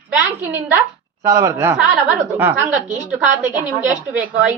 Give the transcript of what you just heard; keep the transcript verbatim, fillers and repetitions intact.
ಬ್ಯಾಂಕಿನಿಂದ ಸಾಲ ಬರ್ತದೆ. ಸಾಲ ಬರುದು ಸಂಘಕ್ಕೆ, ಇಷ್ಟು ಖಾತೆಗೆ ನಿಮ್ಗೆ ಎಷ್ಟು ಬೇಕು.